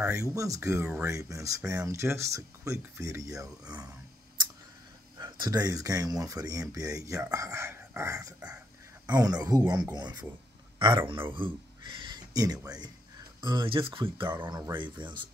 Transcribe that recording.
Alright, what's good, Ravens fam? Just a quick video. Today's game one for the NBA. Yeah, I don't know who I'm going for. I don't know who. Anyway, just quick thought on the Ravens.